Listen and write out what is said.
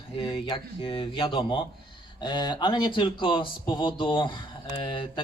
Jak wiadomo, ale nie tylko z powodu tego.